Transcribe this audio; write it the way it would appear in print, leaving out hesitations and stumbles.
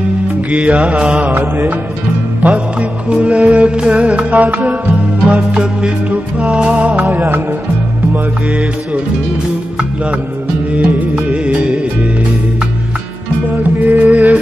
ගියාදෙන් පතිකුලයට අද මට පිටුපා යන මගේ සොඳුරු ලඳුනේ මගේ.